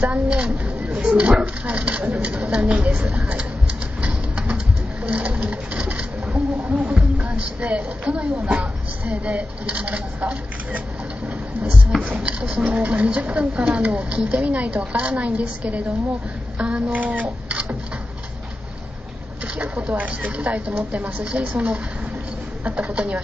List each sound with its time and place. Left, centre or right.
0.0 s speech: right
4.0 s a sound: right
5.0 s pigeon: right
6.9 s speech: right
12.0 s speech: right
16.5 s a sound: right
16.9 s speech: right
19.6 s speech: right